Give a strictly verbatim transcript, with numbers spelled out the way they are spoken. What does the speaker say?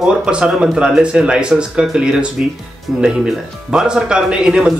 और प्रसारण मंत्रालय से लाइसेंस का क्लियरेंस भी नहीं मिला है। भारत सरकार ने इन्हें।